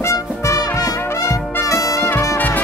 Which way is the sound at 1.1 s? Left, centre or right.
Left.